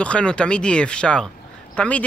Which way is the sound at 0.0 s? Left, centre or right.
Left.